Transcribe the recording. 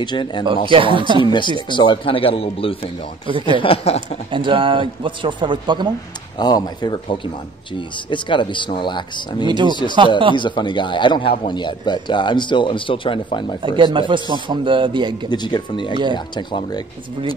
Agent, and I'm also on Team Mystic, so I've kind of got a little blue thing going. Okay. And what's your favorite Pokemon? Oh, my favorite Pokemon. Jeez, it's got to be Snorlax. I mean, he's just he's a funny guy. I don't have one yet, but I'm still trying to find my first. I get my first one from the egg. Did you get it from the egg? Yeah, 10-kilometer egg. It's really.